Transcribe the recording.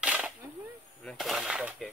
No es que van a hacer que.